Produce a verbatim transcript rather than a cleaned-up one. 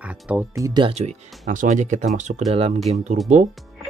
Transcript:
atau tidak cuy. Langsung aja kita masuk ke dalam game turbo.